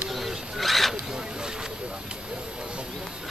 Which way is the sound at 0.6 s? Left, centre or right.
Centre.